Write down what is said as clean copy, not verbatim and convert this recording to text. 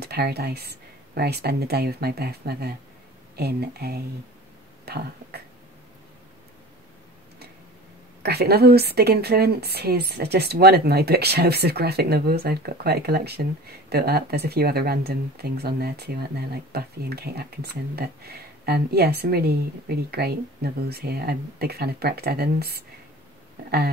Paradise, where I spend the day with my birth mother in a park. Graphic novels, big influence. Here's just one of my bookshelves of graphic novels. I've got quite a collection built up. There's a few other random things on there too, aren't there? Like Buffy and Kate Atkinson. But yeah, some really, really great novels here. I'm a big fan of Brecht Evans.